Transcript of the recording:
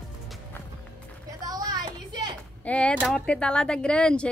Pedalar aí, gente. É, dá uma pedalada grande.